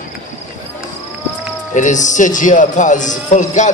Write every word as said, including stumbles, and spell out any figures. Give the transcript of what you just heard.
It is Sergio Paz Folgado.